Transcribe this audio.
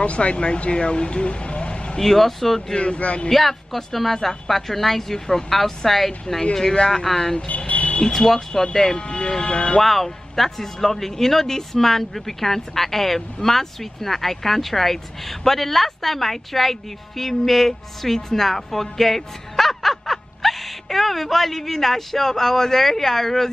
Outside Nigeria, we do. You also do. Exactly. You have customers that have patronized you from outside Nigeria, yes, and it works for them. Yes. Wow, that is lovely. You know this man lubricant, man sweetener, I can't try it. But the last time I tried the female sweetener, forget. Even before leaving our shop, I was already aroused.